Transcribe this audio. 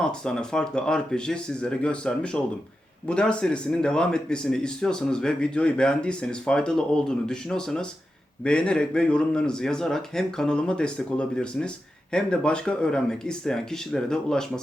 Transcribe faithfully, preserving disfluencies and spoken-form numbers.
altı tane farklı arpeji sizlere göstermiş oldum. Bu ders serisinin devam etmesini istiyorsanız ve videoyu beğendiyseniz, faydalı olduğunu düşünüyorsanız beğenerek ve yorumlarınızı yazarak hem kanalıma destek olabilirsiniz hem de başka öğrenmek isteyen kişilere de ulaşması.